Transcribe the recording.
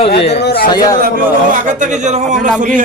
আগে থেকে যেরকম আমরা।